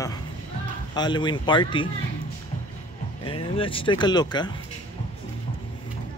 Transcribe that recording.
Halloween party. And let's take a look, huh?